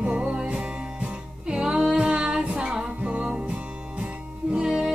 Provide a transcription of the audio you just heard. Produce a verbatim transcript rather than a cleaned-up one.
Boy, your eyes are cold.